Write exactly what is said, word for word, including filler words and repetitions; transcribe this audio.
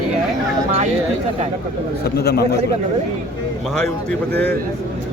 महायुतीचं काय? महायुतीमध्ये.